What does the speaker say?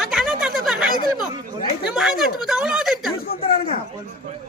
రైతులు.